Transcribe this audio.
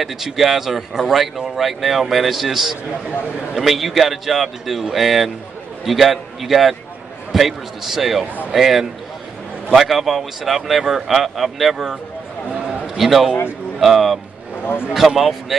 That you guys are writing on right now, man. It's just, I mean, you got a job to do, and you got papers to sell. And like I've always said, I've never, you know, come off negative.